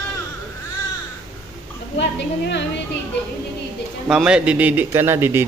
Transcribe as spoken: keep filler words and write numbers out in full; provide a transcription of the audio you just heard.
Nagbuhat din kami mami, didi, didi. Mamaya dididi ka na, dididi.